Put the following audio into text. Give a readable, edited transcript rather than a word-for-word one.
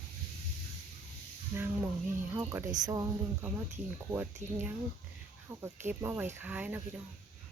นั่งหม่องนี้เฮาก็ได้ส่องเบิ่งเขามาทิ้งขวดทิ้งหยังเฮาก็เก็บมาไว้ขายนะพี่น้อง